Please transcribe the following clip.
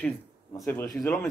מעשה בראשית זה לא.